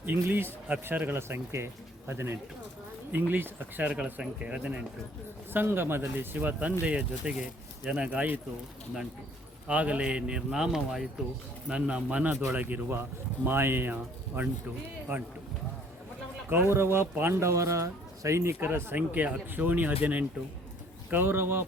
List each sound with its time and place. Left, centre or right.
0.0 s speech: right
3.9 s speech: centre
5.5 s speech: right
9.6 s speech: centre
11.7 s speech: centre; by 15.2 s right
16.7 s speech: right
17.5 s speech: right